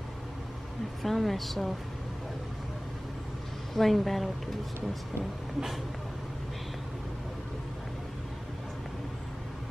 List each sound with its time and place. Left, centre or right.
1.0 s a woman's voice: centre
3.7 s a woman's voice: centre